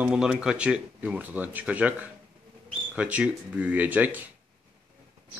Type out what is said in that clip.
Bunların kaçı yumurtadan çıkacak? Kaçı büyüyecek?